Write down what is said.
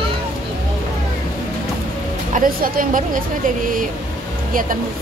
Ada sesuatu yang baru nggak sih dari kegiatan?